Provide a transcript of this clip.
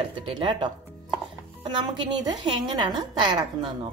ചേർത്തിട്ടില്ല കേട്ടോ. അപ്പം നമുക്കിനി ഇത് എങ്ങനെയാണ് തയ്യാറാക്കുന്നതെന്ന് നോക്കാം.